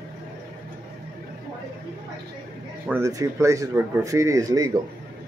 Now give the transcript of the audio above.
One of the few places where graffiti is legal.